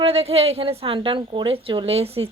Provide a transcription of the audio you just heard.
দেখে এখানে স্নান টান করে চলে এসেছি।